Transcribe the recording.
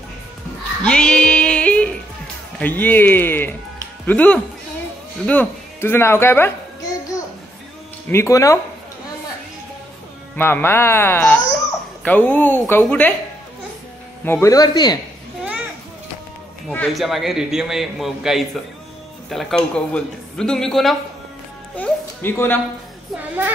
ये ये ये ये ये. रुदू, रुदू, तुझं नाव काय बा? मी कोण आहो? मामा. काऊ काऊ कुठे? मोबाईल वरती आहे. मोबाईलच्या मागे रेडियम आहे गाईचं, त्याला काऊ काऊ बोलते. रुदू, मी कोण आहो? मी कोण आहो?